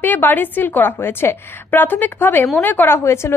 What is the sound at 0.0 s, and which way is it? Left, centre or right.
A woman's voice, left.